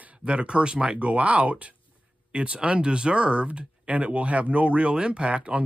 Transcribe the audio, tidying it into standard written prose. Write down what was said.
That a curse might go out, it's undeserved, and it will have no real impact on